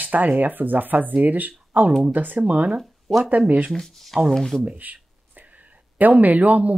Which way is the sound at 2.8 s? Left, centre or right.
Centre.